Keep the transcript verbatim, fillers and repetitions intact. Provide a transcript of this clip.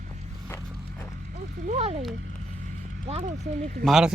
મારે.